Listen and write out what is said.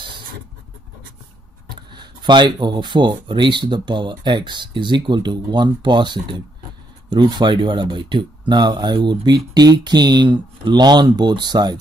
5 over 4 raised to the power x is equal to 1 positive root 5 divided by 2. Now I would be taking ln both sides.